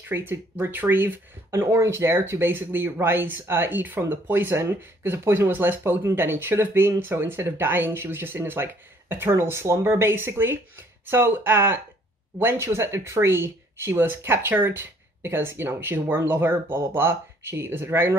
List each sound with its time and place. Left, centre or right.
0.1 s speech: right
1.5 s speech: right